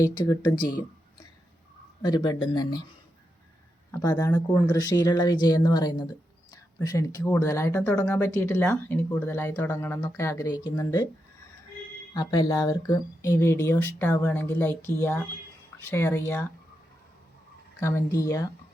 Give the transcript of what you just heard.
Rate കിട്ടും ചെയ്യും ഒരു ബെഡും തന്നെ. അപ്പോൾ അതാണ് കൂൺ കൃഷിയിലുള്ള വിജയം എന്ന് പറയുന്നത്. പക്ഷെ എനിക്ക് കൂടുതലായിട്ടും തുടങ്ങാൻ പറ്റിയിട്ടില്ല. ഇനി കൂടുതലായി തുടങ്ങണം എന്നൊക്കെ ആഗ്രഹിക്കുന്നുണ്ട്. അപ്പോൾ എല്ലാവർക്കും ഈ വീഡിയോ ഇഷ്ടമാവുകയാണെങ്കിൽ ലൈക്ക് ചെയ്യുക, ഷെയർ ചെയ്യുക, കമൻറ്റ് ചെയ്യുക.